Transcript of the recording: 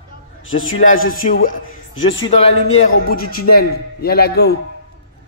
Je suis là, je suis dans la lumière au bout du tunnel. Yalla, go.